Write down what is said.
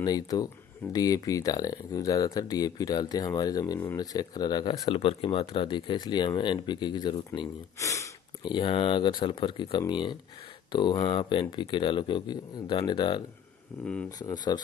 नहीं तो DAP डालें, क्योंकि ज़्यादातर DAP डालते हैं। हमारी ज़मीन में हमने चेक करा रखा है, सल्फर की मात्रा अधिक है, इसलिए हमें NPK की ज़रूरत नहीं है। यहाँ अगर सल्फर की कमी है तो वहाँ आप NPK डालो, क्योंकि दानेदार सरसों।